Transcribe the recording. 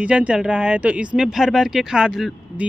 Season चल रहा है तो इसमें भर भर के खाद।